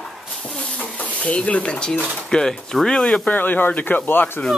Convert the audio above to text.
Qué iglú tan chido. Okay, it's really apparently hard to cut blocks that are